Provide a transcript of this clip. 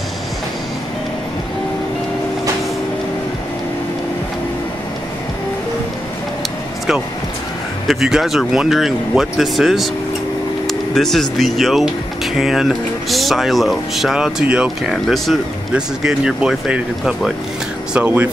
Let's go. If you guys are wondering what this is, this is the Yocan Silo. Shout out to Yocan. This is getting your boy faded in public. So we've